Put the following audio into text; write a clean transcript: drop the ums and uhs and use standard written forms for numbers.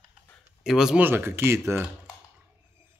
И, возможно, какие-то